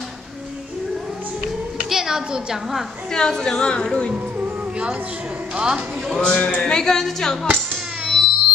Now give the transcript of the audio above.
电脑组讲话。电脑组讲话，录影。不要扯啊！每个人都讲话。